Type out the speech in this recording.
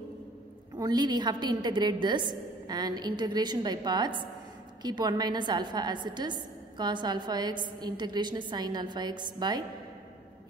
Only we have to integrate this, and integration by parts. Keep 1 minus alpha as it is, cos alpha x integration is sin alpha x by